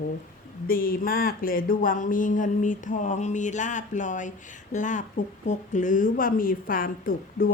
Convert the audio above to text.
ดีมากเลยดวงมีเงินมีทองมีลาภลอยลาภปุกปุกหรือว่ามีความสุขดวง